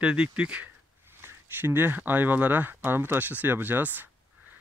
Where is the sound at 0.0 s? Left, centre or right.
Centre.